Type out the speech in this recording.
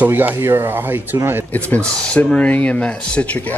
So we got here our ahi tuna. It's been simmering in that citric